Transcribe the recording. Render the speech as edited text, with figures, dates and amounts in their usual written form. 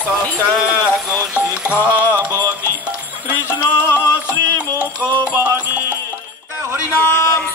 ত্যাগ শিখাবনি কৃষ্ণ শ্রীমুখ বাণী। হরিনাম।